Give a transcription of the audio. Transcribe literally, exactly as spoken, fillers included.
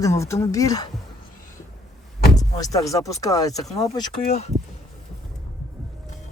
Автомобіль. Ось так запускається кнопочкою.